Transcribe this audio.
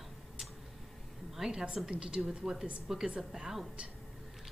It might have something to do with what this book is about.